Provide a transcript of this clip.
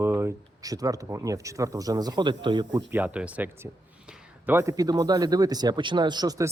В четверту, ні, в четверту вже не заходить, то є кут п'ятої секції. Давайте підемо далі дивитися. Я починаю з шостої.